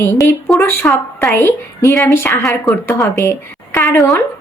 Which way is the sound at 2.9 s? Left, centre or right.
Left.